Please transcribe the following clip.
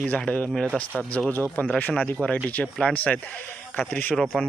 ही झाडं मिळत असतात. जवळजवळ 1500 अधिक व्हरायटीचे प्लांट्स आहेत. खात्रीशीर रोपां.